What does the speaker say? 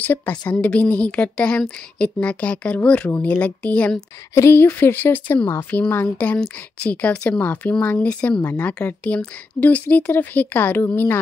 उसे पसंद भी नहीं करता है। इतना कहकर वो रोने लगती है। रियू फिर से उससे माफ़ी मांगता है। चीका उसे माफ़ी मांगने से मना करती है। दूसरी तरफ हिकारू